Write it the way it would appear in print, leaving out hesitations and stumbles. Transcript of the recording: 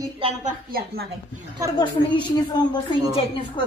Yiğitlerin bahtı yatmağı. Tor bolsun, işiniz oň bolsun, yiyeceğiniz köp.